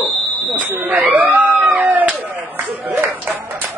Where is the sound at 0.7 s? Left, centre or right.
Right.